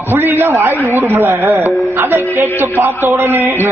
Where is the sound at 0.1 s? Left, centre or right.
Right.